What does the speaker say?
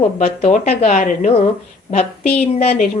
ಒಬ್ಬ ತೋಟಗಾರನು ಭಕ್ತಿಯಿಂದ.